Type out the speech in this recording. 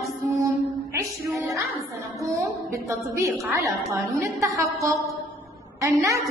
مقسوم 20. الآن سنقوم بالتطبيق على قانون التحقق. الناتج.